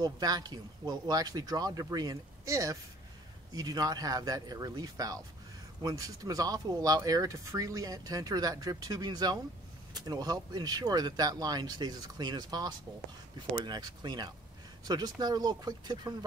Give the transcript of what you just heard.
Will vacuum, will actually draw debris in if you do not have that air relief valve. When the system is off, it will allow air to freely enter that drip tubing zone, and it will help ensure that that line stays as clean as possible before the next clean out. So just another little quick tip from